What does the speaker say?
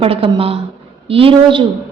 పడకమ్మా, ఈరోజు.